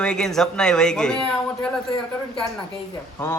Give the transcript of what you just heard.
વહી ગઈ ને સપનાય વહી ગઈ. મમ્મી, હું ઠેલો તૈયાર કરું ને ત્યારના કહી છે. હું.